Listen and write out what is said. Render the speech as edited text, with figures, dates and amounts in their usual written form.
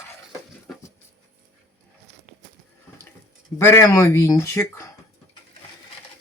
Беремо вінчик.